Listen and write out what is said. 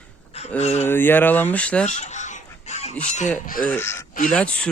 Yaralamışlar. İşte ilaç.